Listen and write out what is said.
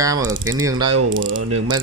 Ở cái niềng dial của niềng.